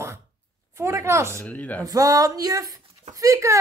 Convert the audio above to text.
Voor de klas. Van juf Fieke.